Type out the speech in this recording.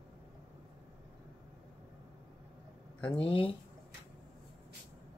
아니.